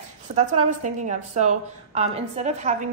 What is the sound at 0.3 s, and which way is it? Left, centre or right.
A woman's voice, centre.